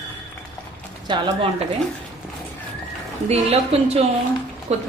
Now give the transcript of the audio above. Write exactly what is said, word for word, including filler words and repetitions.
చాలా బాగుంటుంది. దీనిలో కొంచెం కొత్తిమీర.